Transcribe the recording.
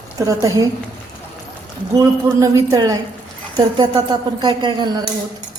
तर आता हे गूळ पूर्ण वितळला आहे, तर त्यात आता आपण काय काय घालणार आहोत?